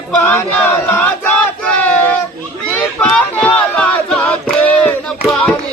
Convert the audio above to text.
पाण्याला जाते, मी पाण्याला जाते न पाणी.